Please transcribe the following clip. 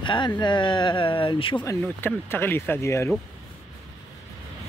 الآن نشوف أنه تم التغليفة ديالو.